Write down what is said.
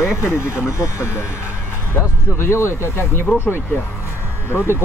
Поехали, Дика, на коп тогда. Сейчас что-то делаю, я тебя не брошу ведь тебя. Что ты?